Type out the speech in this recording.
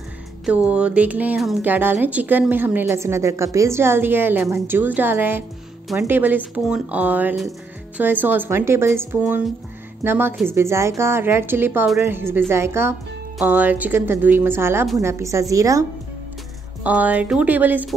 तो देख लें हम क्या डाल रहे हैं। चिकन में हमने लहसुन अदरक का पेस्ट डाल दिया है, लेमन जूस डाला है 1 टेबल स्पून और soya sauce 1 table spoon, नमक हिस्ब ज़ायका, red chilli powder हिस्ब ज़ायका और चिकन तंदूरी मसाला, भुना पिसा ज़ीरा और 2 टेबल स्पून।